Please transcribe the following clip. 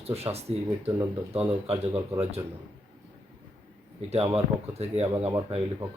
শাস্তি মৃত্যুদণ্ড কার্যকর করার জন্য। এটা আমার পক্ষ থেকে এবং আমার ফ্যামিলির পক্ষ।